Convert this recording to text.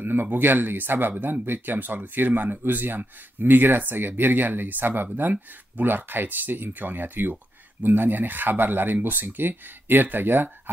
Nima bo'lganligi sababidan, bu yerga misol firmani o'zi ham migratsiyaga berganligi sababidan bular qaytishda imkoniyati yo'q. Bundan ya'ni xabarlaring bo'lsinki, ertaga.